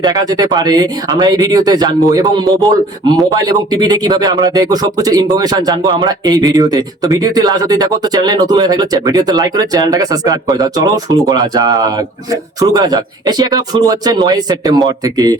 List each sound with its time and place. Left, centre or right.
0.0 s speech: centre